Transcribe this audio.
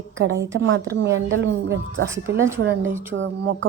ఇక్కడైతే మాత్రం ఎండలు అసలు పిల్లలు చూడండి, మొక్క.